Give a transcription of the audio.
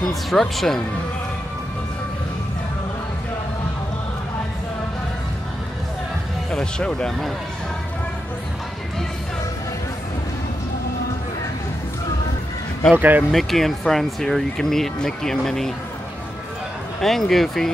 Construction. Got a show down there. Okay, Mickey and Friends here. You can meet Mickey and Minnie and Goofy.